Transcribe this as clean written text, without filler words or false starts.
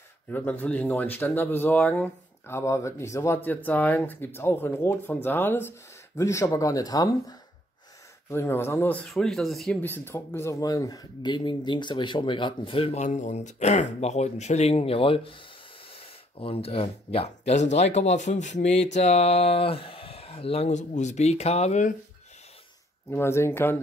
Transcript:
Ich werde mir natürlich einen neuen Ständer besorgen, aber wird nicht sowas jetzt sein. Gibt es auch in Rot von Sales. Will ich aber gar nicht haben. Soll ich mir was anderes? Entschuldigt, dass es hier ein bisschen trocken ist auf meinem Gaming-Dings, aber ich schaue mir gerade einen Film an und mache heute einen Chilling, jawohl. Und ja, das sind 3,5 Meter langes USB-Kabel, wie man sehen kann.